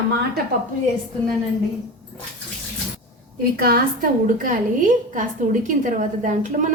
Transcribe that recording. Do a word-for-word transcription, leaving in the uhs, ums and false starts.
టమాటా పప్పు చేస్తున్నానండి. ఇవి కాస్త ఉడకాలి. కాస్త ఉడికిన తర్వాత దాంట్లో మనం.